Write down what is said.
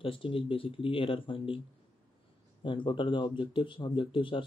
Testing is basically error finding. And what are the objectives? Objectives are